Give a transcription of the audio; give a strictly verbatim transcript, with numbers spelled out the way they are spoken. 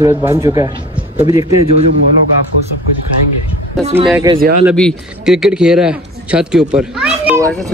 बन चुका है। तो अभी देखते हैं जो जो माहौल होगा आपको सब कुछ दिखाएंगे। सीन है कि जियान अभी क्रिकेट खेल रहा है छत के ऊपर। तो ऐसा।